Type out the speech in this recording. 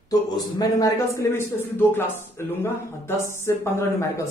तो मैं न्यूमेरिकल्स के लिए भी स्पेशली 2 क्लास लूंगा, 10 से 15 न्यूमेरिकल्स।